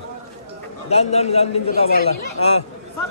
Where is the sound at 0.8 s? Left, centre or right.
Centre.